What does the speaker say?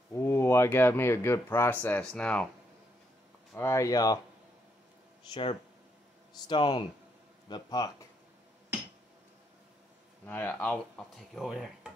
Ooh, I got me a good process now. Alright, y'all. Sharp stone the puck. Now I'll take you over there.